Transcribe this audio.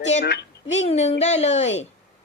7 วิ่ง 1 ได้เลย